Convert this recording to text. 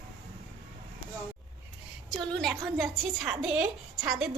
চলুন এখন যাচ্ছি ছাদে। ছাদে।